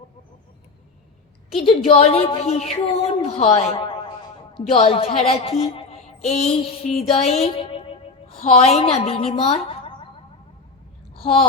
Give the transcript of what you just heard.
কিন্তু জলে ভীষণ ভয়, জল ছাড়া কি এই হৃদয়ের হয় না বিনিময়? হয়।